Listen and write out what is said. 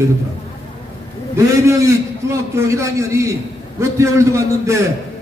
해줬더라고요. 4명이 중학교 1학년이 롯데월드 갔는데.